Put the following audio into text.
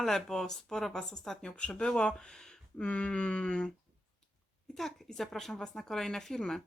Bo sporo Was ostatnio przybyło. I tak, i zapraszam Was na kolejne filmy.